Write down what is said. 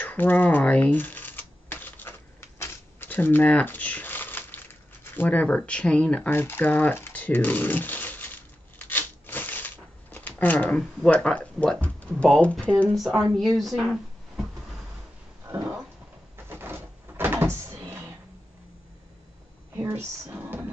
Try to match whatever chain I've got to what bulb pins I'm using. Let's see. Here's some.